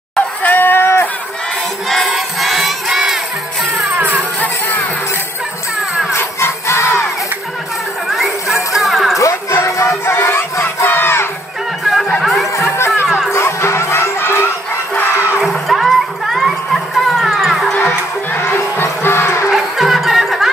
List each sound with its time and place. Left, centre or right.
0.4 s a sound: left
1.9 s crowd: centre
3.9 s music: right
6.1 s jingle bell: left
8.1 s a sound: centre
9.2 s music: left
9.7 s crowd: left
11.8 s music: centre
12.9 s music: centre
13.3 s crowd: left
15.4 s music: centre
18.4 s crowd: left
19.5 s music: centre